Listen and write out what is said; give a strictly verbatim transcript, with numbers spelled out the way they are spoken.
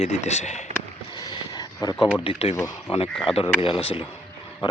দিতেছে। পরে কবর দিতে হইব, অনেক আদরের বিড়াল আছিল।